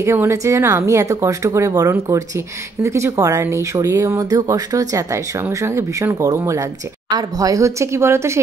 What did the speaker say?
দেখে মনে হচ্ছে যেন আমি এত কষ্ট করে বরণ করছি, কিন্তু কিছু করার নেই, শরীরের মধ্যেও কষ্ট হচ্ছে আর তার সঙ্গে সঙ্গে ভীষণ গরমও লাগছে। আর ভয় হচ্ছে কি বলতো, সেই